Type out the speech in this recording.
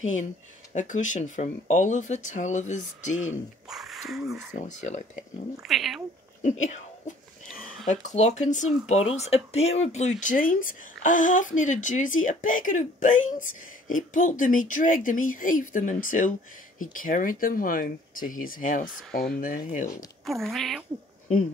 Pen, a cushion from Oliver Tulliver's den. Ooh, that's nice yellow pattern on it. A clock and some bottles, a pair of blue jeans, a half-knitted jersey, a packet of beans. He pulled them, he dragged them, he heaved them until he carried them home to his house on the hill.